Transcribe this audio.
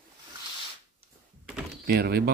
Первый.